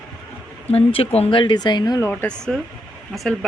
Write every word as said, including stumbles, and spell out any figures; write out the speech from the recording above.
మంచి కొంగల్ design, lotus. అసలు.